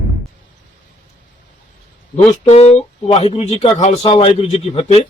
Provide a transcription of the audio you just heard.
दोस्तों, वाहिगुरु जी का खालसा, वाहिगुरु जी की फतेह।